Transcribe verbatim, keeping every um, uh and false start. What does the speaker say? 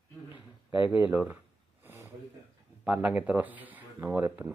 Kaya kuwe, lur. Pantangi terus nang uripen.